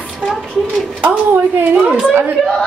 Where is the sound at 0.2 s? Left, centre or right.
Centre.